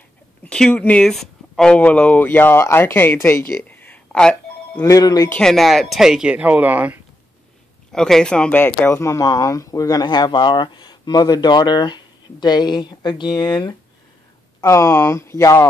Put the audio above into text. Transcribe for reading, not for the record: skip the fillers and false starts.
Cuteness overload, y'all. I can't take it. I literally cannot take it. Hold on. Okay, so I'm back. That was my mom. We're going to have our mother-daughter day again. Y'all.